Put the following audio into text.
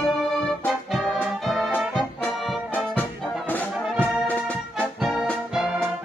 (no speech)